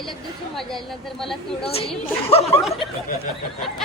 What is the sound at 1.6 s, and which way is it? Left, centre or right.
Speech, left.